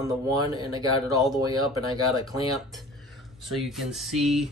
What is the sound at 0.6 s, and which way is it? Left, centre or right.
Speech, centre.